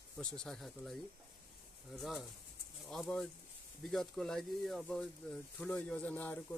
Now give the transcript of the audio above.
पशु शाखाको लागि। र अब विगतको लागि अब ठुलो योजनाहरूको।